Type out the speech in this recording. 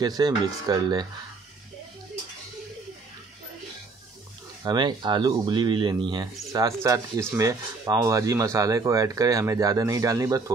से मिक्स कर ले। हमें आलू उबली हुई लेनी है। साथ साथ इसमें पाव भाजी मसाले को ऐड करें। हमें ज़्यादा नहीं डालनी, बस।